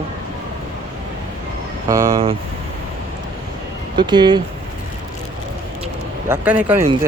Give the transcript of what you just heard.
특히 약간 헷갈리는데.